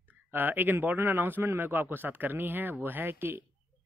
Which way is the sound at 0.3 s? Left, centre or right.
Right.